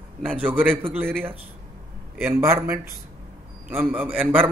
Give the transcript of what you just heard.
ନା ଜୋଗ୍ରାଫିକାଲ ଏରିଆସ୍, ଏନଭାରମେଣ୍ଟ।